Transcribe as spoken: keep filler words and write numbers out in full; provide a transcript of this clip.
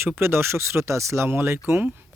সুপ্রিয় দর্শক শ্রোতা, আসসালামু আলাইকুম।